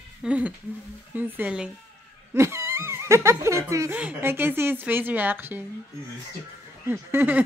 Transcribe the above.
He's silly. I can see his face reaction.